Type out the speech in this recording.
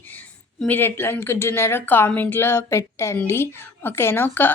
మీరు ఎట్లా అనుకుంటున్నారో కామెంట్లో పెట్టండి, ఓకేనా? ఒక.